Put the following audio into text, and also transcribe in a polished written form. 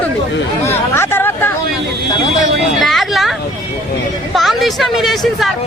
ఆ తర్వాత బ్యాగ్ లా పాము తీసిన మీద వేసింది సార్.